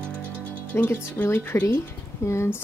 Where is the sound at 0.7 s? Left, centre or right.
Left.